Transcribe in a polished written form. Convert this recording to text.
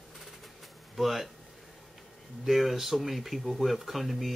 But there are so many people who have come to me.